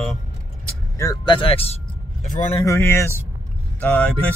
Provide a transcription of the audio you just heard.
That's X. If you're wondering who he is, he plays.